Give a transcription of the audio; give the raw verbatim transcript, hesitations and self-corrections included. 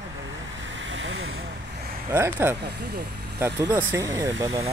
É, tá, Tá tudo, tá tudo assim, abandonado.